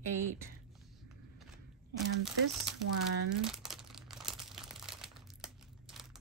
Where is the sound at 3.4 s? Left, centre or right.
Centre.